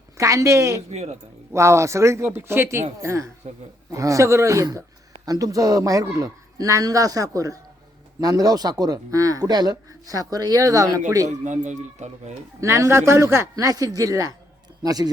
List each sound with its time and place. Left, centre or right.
0.2 s a man's voice: right
12.5 s a man's voice: right